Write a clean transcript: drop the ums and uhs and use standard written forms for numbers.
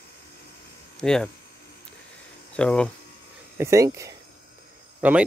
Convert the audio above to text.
Yeah. So I think what I might